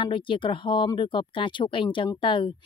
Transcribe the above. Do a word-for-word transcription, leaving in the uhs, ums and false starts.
ដូចជាក្រហមឬក៏ផ្កាឈូកអីអញ្ចឹងទៅ។